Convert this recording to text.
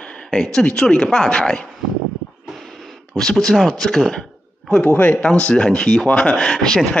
哎，这里做了一个吧台，我是不知道这个会不会当时很奇花，现在。